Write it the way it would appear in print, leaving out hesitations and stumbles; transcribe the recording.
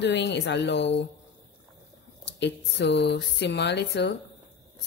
Doing is allow it to simmer a little.